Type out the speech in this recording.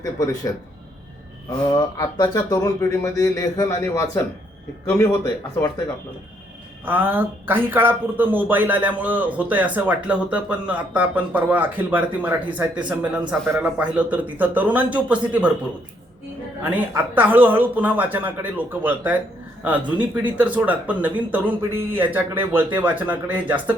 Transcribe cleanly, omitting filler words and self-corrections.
ते परिषद आत्ताच्या तरुण पिढीमध्ये लेखन आणि वाचन हे कमी होत आहे असं वाटतंय का आपल्याला? काही काळापुरतं मोबाईल आल्यामुळं होतंय असं वाटलं होतं, पण आत्ता आपण परवा अखिल भारतीय मराठी साहित्य संमेलन साताऱ्याला पाहिलं तर तिथं तरुणांची उपस्थिती भरपूर होती आणि आत्ता हळूहळू पुन्हा वाचनाकडे लोक वळत आहेत. जुनी पिढी तर सोडात, पण नवीन तरुण पिढी याच्याकडे वळते वाचनाकडे, हे जास्त.